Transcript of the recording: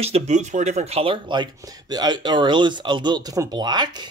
The boots were a different color, like, or it was a little different black.